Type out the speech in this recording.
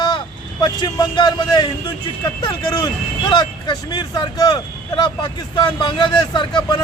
पश्चिम बंगालमध्ये हिंदूंची कत्तल करून त्याला काश्मीर सारखं, त्याला पाकिस्तान, बांगलादेश सारखं.